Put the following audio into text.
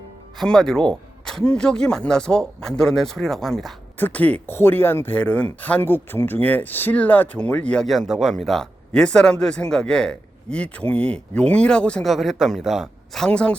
한마디로 천적이 만나서 만들어낸 소리라고 합니다. 특히 Korean bell은 한국 종 중에 신라종을 이야기한다고 합니다. 옛사람들 생각에 이 종이 용이라고 생각을 했답니다. 상상.